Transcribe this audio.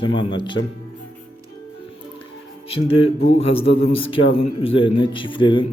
Anlatacağım. Şimdi bu hazırladığımız kağıdın üzerine çiftlerin